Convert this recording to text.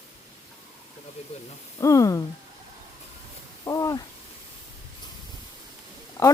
เพิ่นเอาไปเบิ่นเนาะ อืม โอ้ย เอา